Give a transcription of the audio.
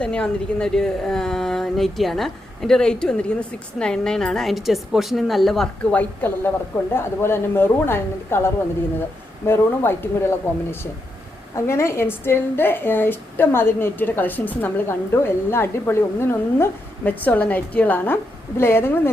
തന്നെ വന്നിരിക്കുന്ന ഒരു നൈറ്റിയാണ്. അതിന്റെ റേറ്റ് വന്നിരിക്കുന്നത് 699 ആണ്. അതിന്റെ ചെസ്റ്റ് പോർഷനിൽ നല്ല വർക്ക്, വൈറ്റ് കളറിലെ വർക്കുണ്ട്. അതുപോലെ തന്നെ മെറൂൺ ആണ് കളർ വന്നിരിക്കുന്നത്. മെറൂണും വൈറ്റും കൂടെയുള്ള കോമ്പിനേഷൻ. അങ്ങനെ എൻസ്റ്റൈലിന്റെ ഇഷ്ടംമാതിരി നൈറ്റിയുടെ കളക്ഷൻസ് നമ്മൾ കണ്ടു. എല്ലാം അടിപൊളി, ഒന്നിനൊന്ന് മെച്ചമുള്ള നൈറ്റികളാണ്. ഇതിലേതെങ്കിലും.